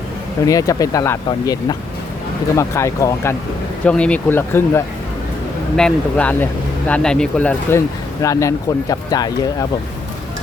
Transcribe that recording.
ตรงนี้ก็จะเป็นตลาดตอนเย็นนะ ที่ก็มาขายของกัน ช่วงนี้มีคนละครึ่งด้วย แน่นทุกร้านเลย ร้านไหนมีคนละครึ่ง ร้านนั้นคนจับจ่ายเยอะครับผม